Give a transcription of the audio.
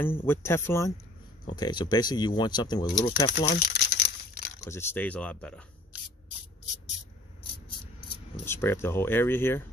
With Teflon. Okay, so basically you want something with a little Teflon because it stays a lot better. I'm going to spray up the whole area here.